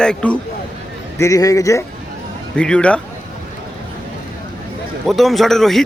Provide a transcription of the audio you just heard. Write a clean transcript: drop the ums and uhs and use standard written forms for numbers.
একটু দেরি হয়ে গেছে ভিডিওটা। প্রথম শটে রোহিত।